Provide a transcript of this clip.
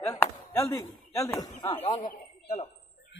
जल्दी जल्दी, हाँ चलो।